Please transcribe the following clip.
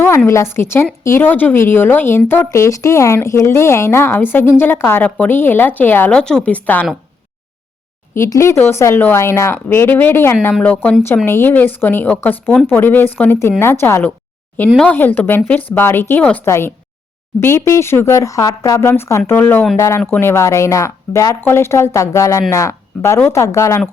అన్విలాస్ kitchen. ఈరోజు వీడియోలో ఎంతో tasty and healthy అయిన అవిసె గింజల కారపొడి ఎలా చేయాలో చూపిస్తాను. ఇడ్లీ దోశల్లో అయినా వేడివేడి అన్నంలో కొంచెం నెయ్యి వేసుకొని ఒక స్పూన్ పొడి వేసుకొని తిన్నా చాలు, ఎన్నో హెల్త్ బెనిఫిట్స్ బాడీకి వస్తాయి. BP, sugar, heart problems కంట్రోల్లో ఉండాలనుకునే వారైనా, బ్యాడ్ కొలెస్ట్రాల్ తగ్గాలన్నా, బరువు తగ్గాలనుకునే.